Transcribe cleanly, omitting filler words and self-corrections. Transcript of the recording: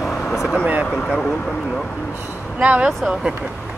Você também é, porque eu não quero rolo pra mim não. Ixi. Não, eu sou.